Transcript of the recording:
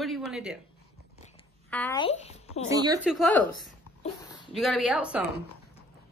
What do you want to do? See, you're too close. You got to be out some.